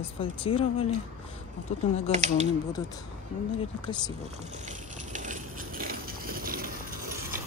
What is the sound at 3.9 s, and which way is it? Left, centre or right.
Speech, centre.